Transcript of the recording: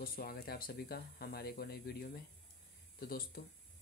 तो स्वागत है आप सभी का हमारे एक और नई वीडियो में। तो दोस्तों,